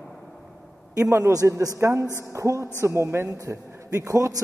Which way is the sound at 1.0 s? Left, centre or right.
Right.